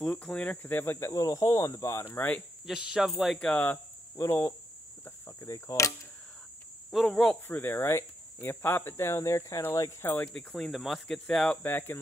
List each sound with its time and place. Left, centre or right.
0.0 s speech: centre
0.9 s speech: left
2.1 s speech: centre
2.6 s speech: centre
3.3 s speech: centre
4.2 s speech: left
5.4 s speech: left
6.9 s speech: centre
7.4 s speech: left
10.0 s speech: left
10.3 s speech: centre
11.6 s speech: left